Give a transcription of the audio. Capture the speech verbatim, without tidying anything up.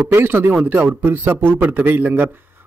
பேசினதையும் வந்துட்டு அவர் பெருசாக பொருட்படுத்தவே இல்லைங்க.